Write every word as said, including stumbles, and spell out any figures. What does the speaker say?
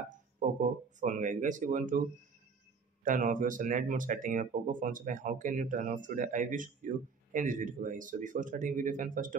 Poco phone guys. Guys, you want to turn off your night mode setting in your Poco phone, so how can you turn off today? I will show you in this video guys. So before starting video friend, first